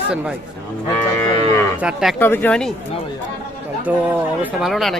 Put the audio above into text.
ভাই চারটা, একটা বিক্রি হয়নি? তো অবস্থা ভালো না?